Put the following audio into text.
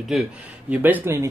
Do. You basically need